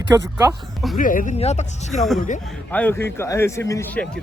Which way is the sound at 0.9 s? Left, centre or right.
Left.